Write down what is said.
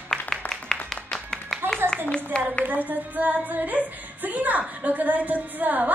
はい、そしてミステア6大都市ツアー2です。次の6大都市ツアーは。